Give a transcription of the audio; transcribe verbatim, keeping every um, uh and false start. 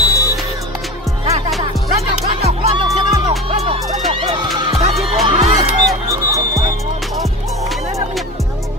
Tah, tah, tah. Rontok, rontok, rontok, rontok, rontok, rontok.